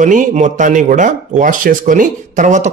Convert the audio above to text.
మొత్తాన్ని కూడా వాష్ చేసుకొని తర్వాత.